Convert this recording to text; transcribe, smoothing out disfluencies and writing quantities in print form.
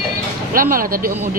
Lama lah tadi Om Udin.